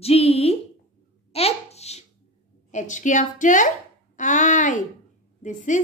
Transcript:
G, H. H के after I. This is